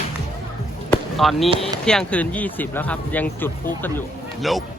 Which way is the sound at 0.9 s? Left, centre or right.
Centre.